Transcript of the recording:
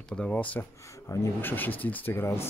Подавался не выше 60 градусов.